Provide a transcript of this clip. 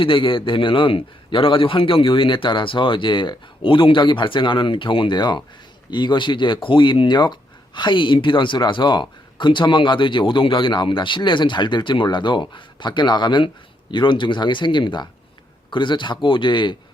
되게 되면은 여러 가지 환경 요인에 따라서 이제 오동작이 발생하는 경우인데요. 이것이 이제 고입력 high impedance라서 근처만 가도 이제 오동작이 나옵니다. 실내에서는 잘 될지 몰라도 밖에 나가면 이런 증상이 생깁니다. 그래서 자꾸 이제